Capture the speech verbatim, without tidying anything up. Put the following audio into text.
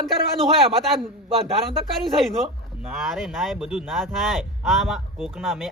કરવાનું હોય આમાં તાર બંધારણ તો કર્યું છે એનો. ના રે ના, એ બધું ના થાય. આમાં કોકના મેં.